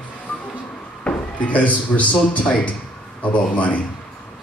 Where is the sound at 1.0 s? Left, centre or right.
Left.